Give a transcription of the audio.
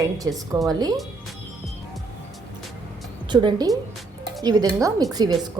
Grind చేసుకోవాలి. చూడండి, ఈ విధంగా మిక్సీ వేసుకోవాలి.